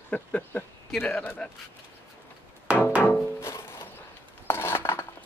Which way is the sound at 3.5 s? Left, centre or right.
Left.